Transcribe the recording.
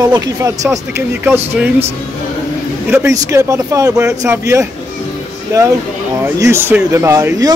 Looking fantastic in your costumes. You're not being scared by the fireworks, have you? No? Oh, used to them, are you?